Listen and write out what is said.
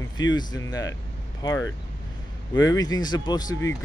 Confused in that part where everything's supposed to be.